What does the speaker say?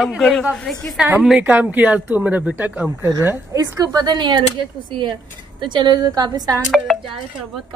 हम नहीं काम किया आज तो मेरा बेटा काम कर रहा है। इसको पता नहीं है अलग खुशी है। तो चलो तो काफी शाम जा रहे थोड़ा बहुत।